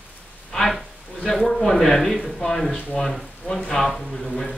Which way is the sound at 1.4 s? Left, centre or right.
Centre.